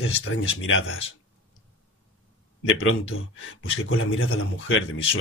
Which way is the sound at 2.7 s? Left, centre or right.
Left.